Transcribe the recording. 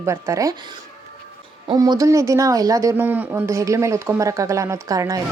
ಬರ್ತಾರೆ. ಮೊದಲನೇ ದಿನ ಎಲ್ಲ ದೇವ್ರನ್ನೂ ಒಂದು ಹೆಗಲ ಮೇಲೆ ಹೊತ್ಕೊಂಬರೋಕ್ಕಾಗಲ್ಲ ಅನ್ನೋದು ಕಾರಣ.